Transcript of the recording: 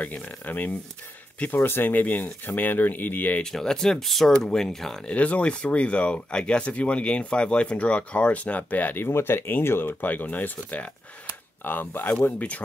Argument. I mean, people were saying maybe in Commander and EDH. No, that's an absurd win con. It is only 3, though. I guess if you want to gain 5 life and draw a card, it's not bad. Even with that Angel, it would probably go nice with that. But I wouldn't be trying.